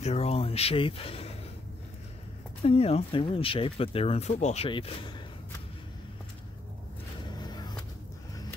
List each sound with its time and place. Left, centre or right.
0.0 s a sound: left
2.6 s speech: left
7.2 s vehicle: centre